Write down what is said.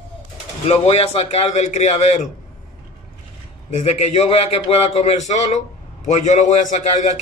Lo voy a sacar del criadero. Desde que yo vea que pueda comer solo, pues yo lo voy a sacar de aquí.